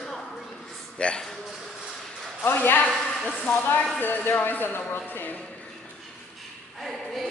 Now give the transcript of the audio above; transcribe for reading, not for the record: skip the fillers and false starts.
Yeah. Oh yeah, the small dogs, they're always on the world team.